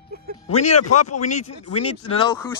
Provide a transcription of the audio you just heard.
We need a proper. We need to know who.